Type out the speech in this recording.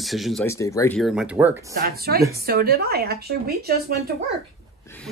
Decisions. I stayed right here and went to work. That's right. So did I. Actually, we just went to work.